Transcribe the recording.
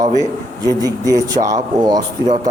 তবে যেদিক দিয়ে চাপ ও অস্থিরতা।